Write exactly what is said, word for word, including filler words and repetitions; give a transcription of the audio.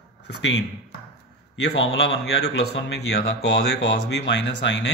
fifteen. ये formula बन गया जो प्लस वन में किया था, cos A cos B minus sine A।